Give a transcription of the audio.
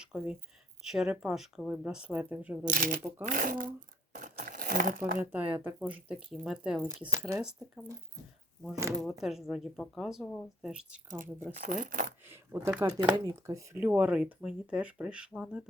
Черепашковий браслетик вже вроді я показувала. Я не пам'ятаю, а також такі метелики з хрестиками. Можливо, теж вроді показувала. Теж цікавий браслет. Отака пірамідка флюорит мені теж прийшла недавно.